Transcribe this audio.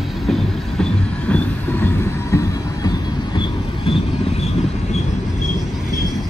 (no speech)